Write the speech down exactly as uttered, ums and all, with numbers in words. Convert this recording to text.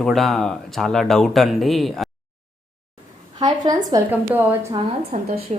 కూడా చాలా డౌట్ అండి. Hi friends, welcome to our channel Santoshi.